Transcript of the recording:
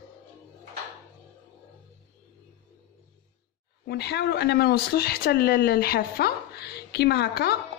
ونحاولوا ان ما نوصلوش حتى للحافه كيما هكا.